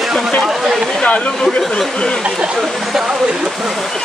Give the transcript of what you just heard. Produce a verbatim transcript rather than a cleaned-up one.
Lalo mo.